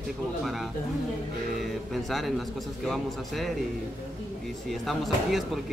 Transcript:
Como para pensar en las cosas que vamos a hacer y si estamos aquí es porque.